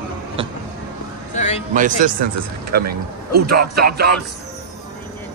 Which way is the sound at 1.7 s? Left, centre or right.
Right.